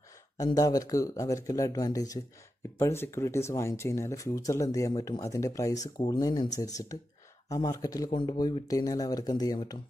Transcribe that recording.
എന്താ അവർക്കുള്ള അഡ്വാൻറ്റേജ്? ഇപ്പോഴും സെക്യൂരിറ്റീസ് വാങ്ങിച്ചു കഴിഞ്ഞാൽ ഫ്യൂച്ചറിൽ എന്ത് ചെയ്യാൻ പറ്റും? അതിന്റെ പ്രൈസ് കൂടുന്നതിനനുസരിച്ചിട്ട് ആ മാർക്കറ്റിൽ കൊണ്ടുപോയി വിറ്റ് കഴിഞ്ഞാൽ അവർക്ക് എന്ത് ചെയ്യാൻ പറ്റും?